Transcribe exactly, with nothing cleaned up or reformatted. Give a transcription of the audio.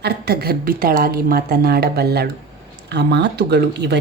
ಅರ್ಥಗರ್ಭಿತಳಾಗಿ ಮಾತನಾಡಬಲ್ಲಳು. ಆ ಮಾತುಗಳು ಇವರಿಗೆ.